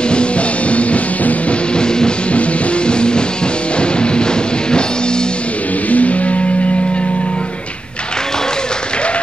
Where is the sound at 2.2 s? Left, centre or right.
Left.